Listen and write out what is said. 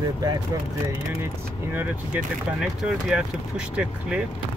The back of the unit, in order to get the connectors, you have to push the clip.